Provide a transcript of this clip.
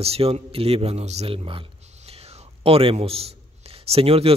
Y líbranos del mal. Oremos. Señor Dios.